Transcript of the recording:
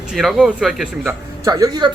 특징이라고 할 수가 있겠습니다. 자, 여기가.